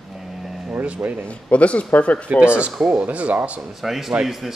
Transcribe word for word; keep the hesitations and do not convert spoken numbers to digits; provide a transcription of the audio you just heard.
And We're just waiting. Well, this is perfect for... Dude, this is cool. This is awesome. So I used to Like, use this.